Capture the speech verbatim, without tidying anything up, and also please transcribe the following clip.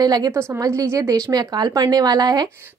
लगे तो समझ लीजिए देश में अकाल पड़ने वाला है।